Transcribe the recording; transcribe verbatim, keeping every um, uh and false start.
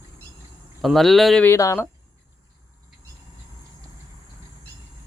അപ്പം നല്ലൊരു വീടാണ്.